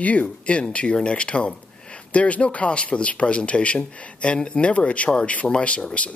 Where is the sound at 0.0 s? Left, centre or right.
Left.